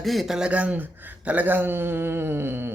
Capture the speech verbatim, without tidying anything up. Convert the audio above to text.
Eh. Talagang, talagang.